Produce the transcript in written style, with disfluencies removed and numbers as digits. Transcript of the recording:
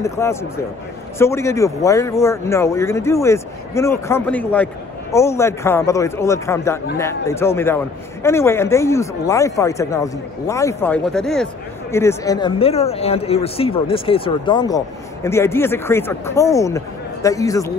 The classrooms there. So what are you gonna do? Have wired everywhere? No, what you're gonna do is you're gonna do a company like OLEDcom. By the way, it's oledcom.net. They told me that one. Anyway, and they use Li-Fi technology. Li-Fi, what that is, it is an emitter and a receiver. In this case, or a dongle. And the idea is it creates a cone that uses